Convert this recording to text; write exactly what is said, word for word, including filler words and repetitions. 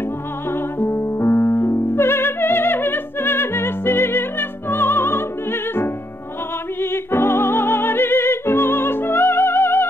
Más. Feliz seré si respondes a mi cariñosa.